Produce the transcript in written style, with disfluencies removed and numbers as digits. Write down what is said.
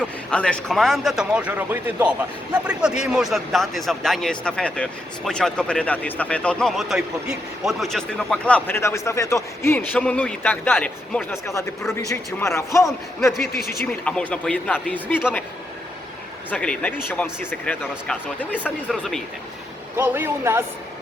Але ж команда то може робити довго. Наприклад, їй можна дати завдання естафетою. Спочатку передати естафету одному, той побіг, одну частину поклав, передав естафету іншому, ну і так далі. Можна сказати, пробіжіть марафон на 2000 міль, а можна поєднати із мітлами. Взагалі, навіщо вам всі секрети розказувати? Ви самі зрозумієте. Коли у нас